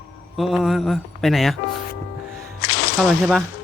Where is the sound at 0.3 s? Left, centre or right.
Centre.